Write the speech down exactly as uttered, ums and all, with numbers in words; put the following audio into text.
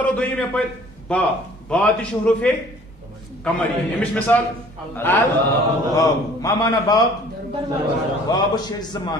دویم یپٲرۍ با، با تہِ چھُ حروفے قمریہ۔ امِچ مثال ال باب۔ ما معنی باب؟ باب چھِ زٕ معنی۔